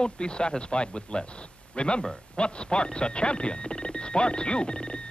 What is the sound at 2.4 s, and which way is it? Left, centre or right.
A man's voice, left.